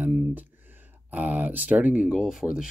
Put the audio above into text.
And starting in goal for the